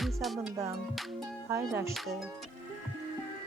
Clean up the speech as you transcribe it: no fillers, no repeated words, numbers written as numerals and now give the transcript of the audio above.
Hesabından paylaştı.